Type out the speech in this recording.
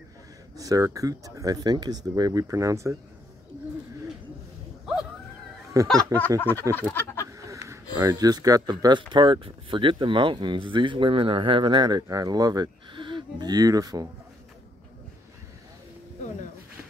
Sarakut, I think, is the way we pronounce it. I just got the best part. Forget the mountains. These women are having at it. I love it. Beautiful. Oh no.